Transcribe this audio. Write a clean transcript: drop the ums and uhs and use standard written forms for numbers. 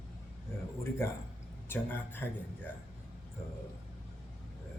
우리가 정확하게 이제.